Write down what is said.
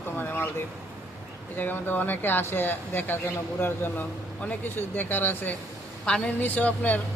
বর্তমানে মালদ্বীপ। এই জায়গার মধ্যে অনেকে আসে দেখার জন্য, ঘোরার জন্য, অনেক কিছু দেখার আছে। পানির নিচেও আপনার।